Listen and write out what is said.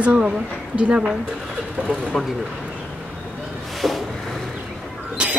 जाउँ अब, ढिला भयो। कन्टिन्यू।